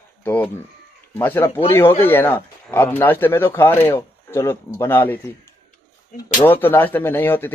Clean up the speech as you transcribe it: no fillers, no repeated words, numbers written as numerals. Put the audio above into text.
तो माशाल्लाह पूरी हो गई है ना, अब नाश्ते में तो खा रहे हो। चलो बना ली थी, रोज तो नाश्ते में नहीं होती थी।